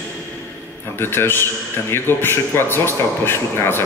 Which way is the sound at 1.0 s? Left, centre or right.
Left.